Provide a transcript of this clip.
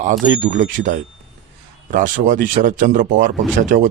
आजही दुर्लक्षित आहेत. राष्ट्रवादी शरदचंद्र पवार पक्षाच्या.